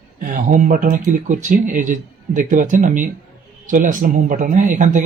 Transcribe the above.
Home বাটনে click করছি। এই যে দেখতে পাচ্ছেন, আমি চলে আসলাম হোম বাটনে। এখান থেকে।